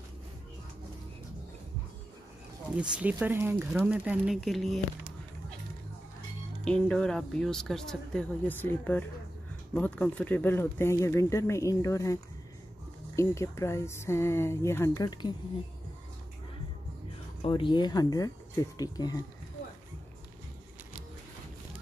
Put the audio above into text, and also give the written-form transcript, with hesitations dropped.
ये स्लीपर हैं घरों में पहनने के लिए, इंडोर आप यूज़ कर सकते हो। ये स्लीपर बहुत कंफर्टेबल होते हैं। ये विंटर में इंडोर हैं। इनके प्राइस हैं, ये 100 के हैं और ये 150 के हैं।